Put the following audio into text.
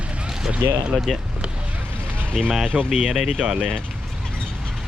รถเยอะรถเยอะ นี่มาโชคดีนะได้ที่จอดเลยฮะ